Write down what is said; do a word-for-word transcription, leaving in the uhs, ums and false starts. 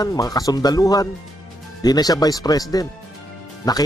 Mga kasundaluhan. Di na siya vice president.